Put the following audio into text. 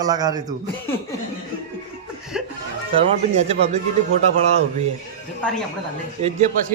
કલાકાર તું. સરવણભાઈ, નીચે પબ્લિક કેટલી ફોટા પડાવવા ઊભી છે. જતા રહી આપણે તાલે. એ જે પછી.